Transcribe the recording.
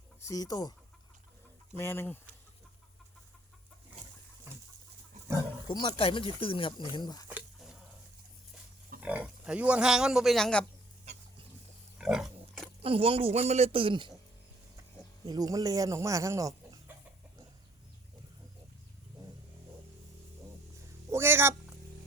สี่ตัว แม่หนึ่ง ผมมาไก่มันสิตื่นครับนี่เห็นป่ะ ถ้าอยู่ห่างๆมันบ่เป็นหยังครับ มันห่วงลูกมันมันเลยตื่น นี่ลูกมันแลนออกมาทางนอก โอเคครับ